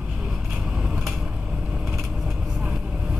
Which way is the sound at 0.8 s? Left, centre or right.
Centre.